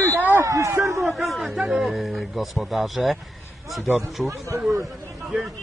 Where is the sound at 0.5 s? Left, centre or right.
Right.